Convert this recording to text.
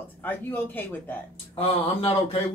Are you okay with that? I'm not okay.